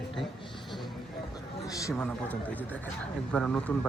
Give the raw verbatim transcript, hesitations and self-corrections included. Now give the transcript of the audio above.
এটাই সীমানা পর্যন্ত। এই যে দেখেন, একবারে নতুন।